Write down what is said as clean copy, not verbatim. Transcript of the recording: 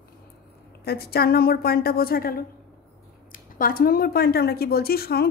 তাহলে 4 নম্বর পয়েন্টটা বোঝা গেল। 5 নম্বর পয়েন্ট আমরা কি বলছি?